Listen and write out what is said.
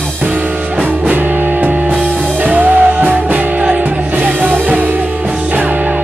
(no speech)